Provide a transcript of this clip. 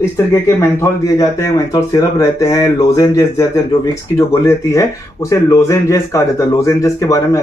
इस तरीके के मेंथॉल दिए जाते हैं, मेंथॉल सिरप रहते हैं, लोजेंजेस जाते हैं, जो विक्स की जो गोली रहती है उसे लोजेंजेस कहा जाता है। लोजेंजेस के बारे में